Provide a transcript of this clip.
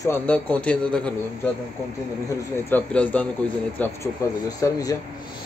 Şu anda konteynerde kalıyorum. Zaten konteyneri görüyorsun, etraf biraz dağınık, o yüzden etrafı çok fazla göstermeyeceğim.